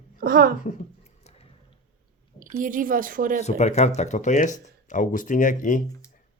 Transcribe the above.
Aha. I Rivas Forever. Super karta. Kto to jest? Augustyniak i...